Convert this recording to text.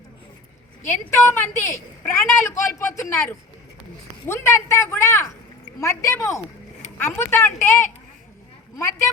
ఎంతో మంది ప్రాణాలు కోల్పోతున్నారు. ముందంతా కూడా మద్యము అమ్ముతా అంటే మద్యం.